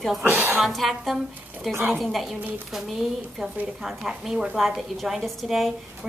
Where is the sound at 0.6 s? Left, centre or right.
Centre.